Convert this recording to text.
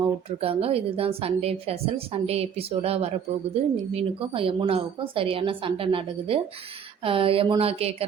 விட்ருக்காங்க. இதுதான் Sunday special. Sunday எபிசோடாக வரப்போகுது. நிவினுக்கும் யமுனாவுக்கும் சரியான சண்டை நடக்குது. யமுனா கேட்குற.